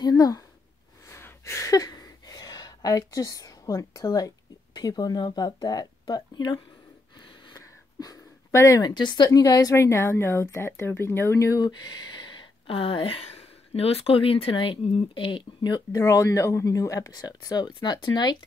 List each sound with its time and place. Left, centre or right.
0.0 s speech: left
1.0 s a sound: left
4.7 s speech: left
7.4 s a sound: left
8.8 s speech: left
9.3 s speech: left
9.8 s speech: left
11.6 s speech: left
14.6 s speech: left
16.0 s speech: left